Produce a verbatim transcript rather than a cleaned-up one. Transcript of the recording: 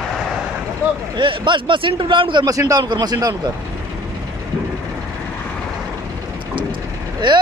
ए, बस machine to down कर, machine down कर, मशीन डाउन कर। ए।